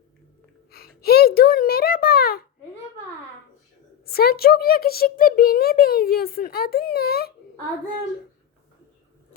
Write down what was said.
Hey dur, merhaba. Merhaba. Sen çok yakışıklı birine benziyorsun. Adın ne? Adım.